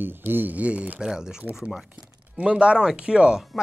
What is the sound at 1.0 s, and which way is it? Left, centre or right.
Speech, centre.